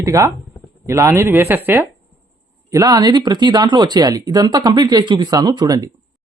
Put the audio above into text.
నీట్గా ఇలా అనేది వేసేస్తే ఇలా అనేది ప్రతి దాంట్లో వచ్చేయాలి. ఇదంతా కంప్లీట్ చేసి చూపిస్తాను చూడండి.